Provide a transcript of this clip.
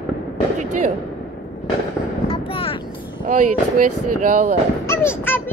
What'd you do? A back. Oh, you twisted it all up.